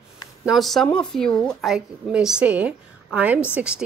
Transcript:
Now, some of you, I may say, I am 60.